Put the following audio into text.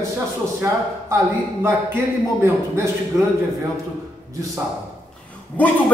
Se associar ali naquele momento, neste grande evento de sábado. Muito